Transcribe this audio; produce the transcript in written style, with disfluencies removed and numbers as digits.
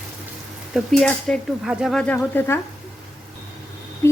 তো পেঁয়াজটা একটু ভাজা ভাজা হতে থাক।